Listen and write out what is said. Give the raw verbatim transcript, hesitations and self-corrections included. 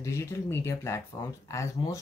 Digital media platforms, as most